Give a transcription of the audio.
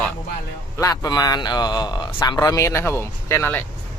หมู่บ้านแล้ว ลาดประมาณ300 เมตรนะครับผมแค่นั้นแหละ